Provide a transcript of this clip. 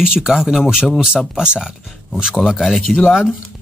Este carro que nós mostramos no sábado passado. Vamos colocar ele aqui de lado.